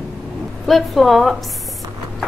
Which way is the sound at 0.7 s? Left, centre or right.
Centre.